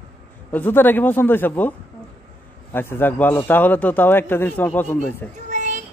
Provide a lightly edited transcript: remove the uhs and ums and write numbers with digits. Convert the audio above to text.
জুতাটা কি পছন্দ হয়েছে আব্বু? আচ্ছা যাক ভালো, তাহলে তো তাও একটা জিনিস তোমার পছন্দ হয়েছে।